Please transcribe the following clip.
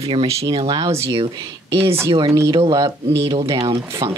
Your machine allows you is your needle up, needle down function.